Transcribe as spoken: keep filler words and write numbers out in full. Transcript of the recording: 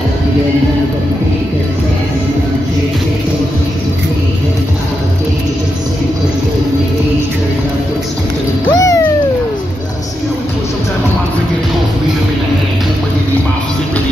Woo!